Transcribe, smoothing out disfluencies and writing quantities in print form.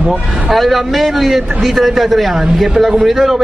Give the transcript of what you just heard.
Aveva meno di 33 anni, che per la Comunità Europea.